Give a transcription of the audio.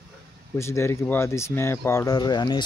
कुछ देर के बाद इसमें पाउडर यानी।